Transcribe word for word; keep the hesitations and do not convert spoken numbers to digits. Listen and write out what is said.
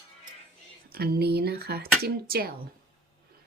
อันนี้นะคะ จิ้มแจ่ว